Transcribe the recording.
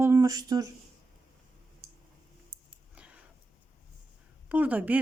Olmuştur. Burada bir